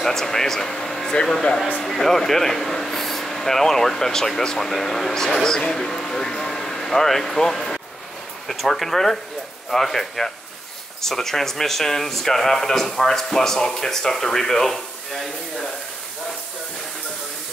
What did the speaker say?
That's amazing. Save our backs. No kidding. Man, I want a workbench like this one day. Yeah, very handy. Very handy. All right, cool. The torque converter? Yeah. Okay, yeah. So the transmission's got half a dozen parts plus all kit stuff to rebuild. Yeah, you need a, that's definitely.